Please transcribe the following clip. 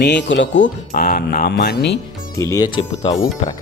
అనేకులకు ఆ నామాన్ని తెలియచెప్పుతావు.